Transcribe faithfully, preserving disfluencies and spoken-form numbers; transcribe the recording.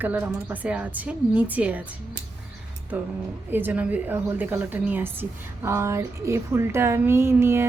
Colour আমার পাশে আছে, নিচে আছে, তো এই জন্য আমি হলদে কালারটা নিয়ে আসছি। আর এই ফুলটা আমি নিয়ে।